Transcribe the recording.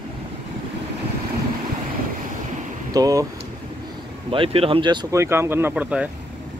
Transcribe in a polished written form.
तो भाई फिर हम जैसे कोई काम करना पड़ता है।